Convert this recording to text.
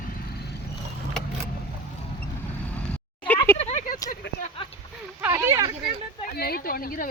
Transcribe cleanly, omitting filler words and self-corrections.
Light ಒಣಗಿರೋ.